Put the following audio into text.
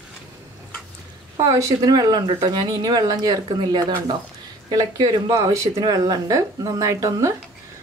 അപ്പോൾ ആവശ്യത്തിന് വെള്ളമുണ്ട് കേട്ടോ. ഞാൻ ഇനി വെള്ളം ചേർക്കുന്നില്ല, അതുകൊണ്ടോ ഇളക്കി വരുമ്പോൾ ആവശ്യത്തിന് വെള്ളമുണ്ട്. നന്നായിട്ടൊന്ന്